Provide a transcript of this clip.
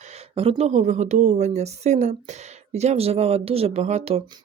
грудного вигодовування сина я вживала дуже багато.